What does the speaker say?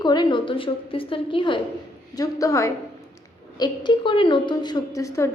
করে নতুন শক্তিস্তর কি হয়? যুক্ত হয়। একটি করে নতুন শক্তিস্তর।